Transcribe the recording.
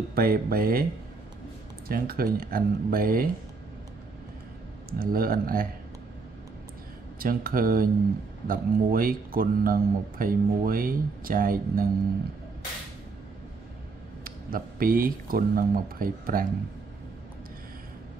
PB អញ្ចឹងឃើញ NB នៅលើ NS អញ្ចឹងឃើញ11គុណនឹង21ចែកនឹង12គុណនឹង25។